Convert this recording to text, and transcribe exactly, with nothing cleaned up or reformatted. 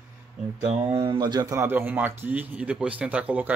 Então não adianta nada eu arrumar aqui e depois tentar colocar.